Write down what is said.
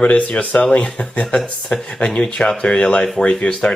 It is you're selling, that's a new chapter in your life, or if you're starting.